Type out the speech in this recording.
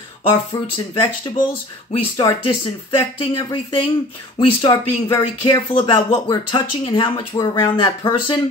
our fruits and vegetables. We start disinfecting everything. We start being very careful about what we're touching and how much we're around that person.